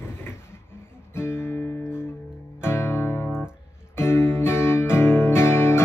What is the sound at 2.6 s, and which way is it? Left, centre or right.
Music, left.